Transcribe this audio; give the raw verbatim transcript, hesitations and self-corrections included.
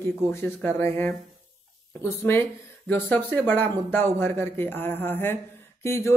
की कोशिश कर रहे हैं, उसमें जो सबसे बड़ा मुद्दा उभर करके आ रहा है कि जो।